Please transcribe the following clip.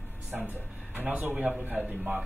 Center. And also we have looked at the market.